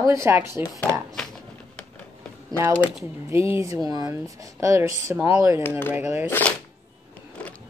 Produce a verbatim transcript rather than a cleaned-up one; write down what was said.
Was actually fast. Now with these ones that are smaller than the regulars.